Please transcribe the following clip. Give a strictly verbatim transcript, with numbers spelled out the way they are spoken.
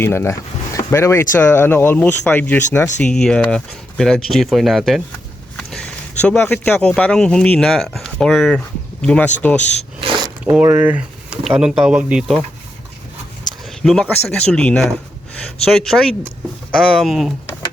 Na. By the way, it's uh, ano, almost five years na si uh, Mirage G four natin. So bakit ka ako parang humina or gumastos or anong tawag dito? Lumakas sa gasolina. So I tried um,